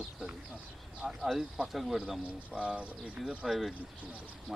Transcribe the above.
వస్తుంది. అది పక్కకు పెడదాము. It is a private dispute.